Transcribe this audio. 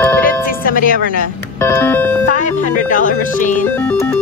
We did see somebody over in a $500 machine.